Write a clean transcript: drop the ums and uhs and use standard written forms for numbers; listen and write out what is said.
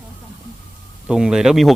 ตรงเลยแล้วมี